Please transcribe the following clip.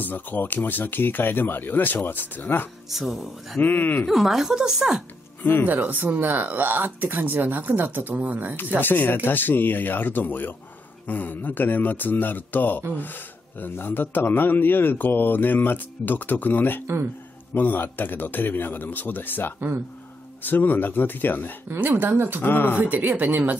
つのこう気持ちの切り替えでもあるよね、正月っていうのはな。そうだね。でも前ほどさ、なんだろう、そんな、わーって感じはなくなったと思わない？確かに、確かに、いやいや、あると思うよ。うん。なんか年末になると、なんだったかな、いわゆるこう、年末独特のね、ものがあったけど、テレビなんかでもそうだしさ、そういうものはなくなってきたよね。うん、でもだんだん特番が増えてるよ。やっぱり年末。